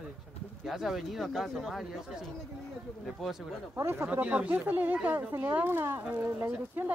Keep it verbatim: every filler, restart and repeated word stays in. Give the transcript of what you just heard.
Que haya venido acá a tomar y eso sí, le puedo asegurar. Por eso, pero, pero ¿por qué se le deja, se le da una, eh, la dirección?